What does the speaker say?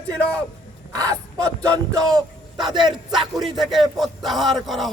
ছিল, আজ পর্যন্ত তাদের চাকুরি থেকে প্রত্যাহার করা।